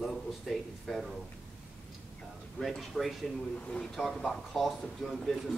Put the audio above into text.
Local, state, and federal. Registration, when you talk about cost of doing business.